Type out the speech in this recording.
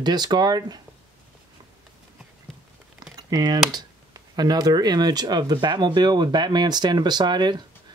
Disc art and another image of the Batmobile with Batman standing beside it.